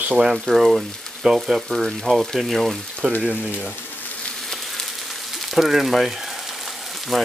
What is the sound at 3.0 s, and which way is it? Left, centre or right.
Speech, right.